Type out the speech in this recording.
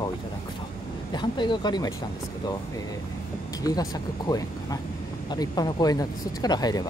をいただくと。で、反対側から今来たんですけど、霧ヶ作公園かな。一般の公園なんで、そっちから入れば。